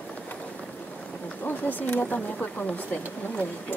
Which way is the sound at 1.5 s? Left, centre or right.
Left.